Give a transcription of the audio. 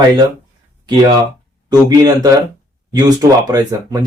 पाहिलं की to be नंतर यूज टू वापरायचं म्हणजे.